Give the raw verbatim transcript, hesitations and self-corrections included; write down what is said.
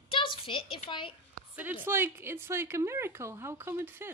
Does fit if I But it's like it's like a miracle. How come it fits?